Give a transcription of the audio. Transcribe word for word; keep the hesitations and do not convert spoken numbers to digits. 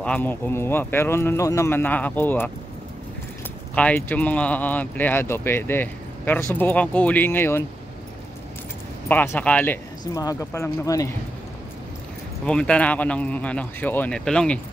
Amo kumuha. Pero noon naman nakakakuha, kahit yung mga empleyado pwede. Pero subukan ko uli ngayon. Baka sakali. Kasi maaga pa lang naman eh. Pumunta na ako ng ano, Shoon. Ito lang eh.